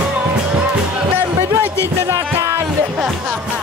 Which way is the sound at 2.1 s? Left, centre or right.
Right.